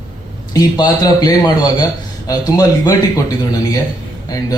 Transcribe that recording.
ಈ ಪಾತ್ರ ಪ್ಲೇ ಮಾಡುವಾಗ ತುಂಬ ಲಿಬರ್ಟಿ ಕೊಟ್ಟಿದ್ರು ನನಗೆ. ಆ್ಯಂಡ್.